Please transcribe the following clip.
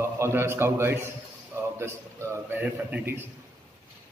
All the scout guides of the various fraternities.